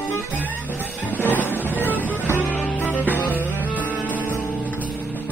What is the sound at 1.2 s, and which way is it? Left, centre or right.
Music, left.